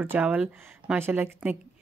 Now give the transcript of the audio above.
चावल माशाल्लाह कितने।